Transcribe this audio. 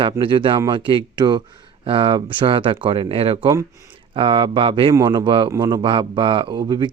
আপনি যদি আমাকে একটু সহায়তা করেন, এরকম ভাবে মনোভাব বা অভিব্যক্তি।